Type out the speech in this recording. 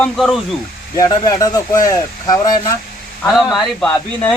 કામ કરું છું. બેઠા બેઠા તો કોઈ ખવરાય ના. આ તો મારી ભાભી નહીં.